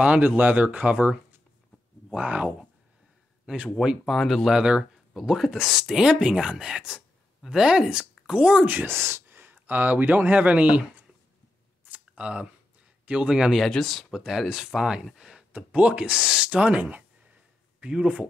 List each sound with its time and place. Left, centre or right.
0.0 s speech: centre
4.1 s speech: centre
4.5 s speech: centre
8.7 s speech: right; by 11.1 s centre
11.8 s a sound: centre
13.0 s speech: centre
15.5 s speech: centre